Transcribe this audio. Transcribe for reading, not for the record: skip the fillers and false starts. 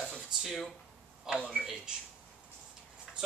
F of 2 all over h. So